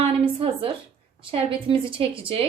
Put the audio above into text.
Nanemiz hazır. Şerbetimizi çekecek.